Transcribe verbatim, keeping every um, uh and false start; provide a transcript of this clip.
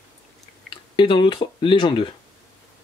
Et dans l'autre, les jaunes d'œufs.